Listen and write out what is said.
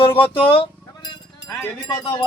অন্তর্গত তেলিপাতা।